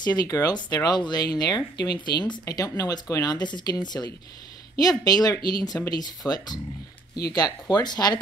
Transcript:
Silly girls, they're all laying there doing things. I don't know what's going on. This is getting silly. You have Baylor eating somebody's foot. You got Quartz had a